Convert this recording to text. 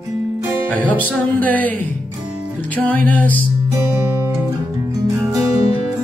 I hope someday you'll join us.